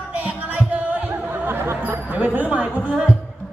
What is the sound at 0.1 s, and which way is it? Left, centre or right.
Music, right.